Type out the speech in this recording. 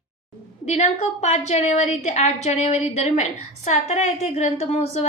दिनांक 5 जानेवारी ते 8 जानेवारी दरम्यान सातारा येथे ग्रंथ महोत्सव.